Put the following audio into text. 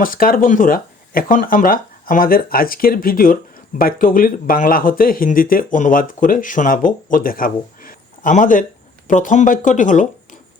নমস্কার বন্ধুরা, এখন আমরা আমাদের আজকের ভিডিওর বাক্যগুলির বাংলা হতে হিন্দিতে অনুবাদ করে শোনাবো ও দেখাবো। আমাদের প্রথম বাক্যটি হলো,